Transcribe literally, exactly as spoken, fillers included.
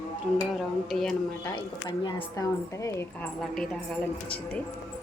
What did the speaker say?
రెండో round tea అనమాట. ఇంకా పని చేస్తూ ఉంటే ఇక అలా టీ తాగాలనిపించింది.